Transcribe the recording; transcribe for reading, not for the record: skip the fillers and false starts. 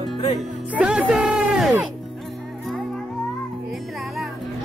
3.